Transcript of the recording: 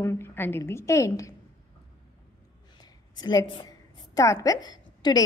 Until the end. So let's start with today's.